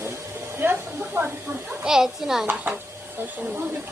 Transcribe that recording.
Biraz fındık var burada. Evet, yine aynı şey. Şaşırmadım.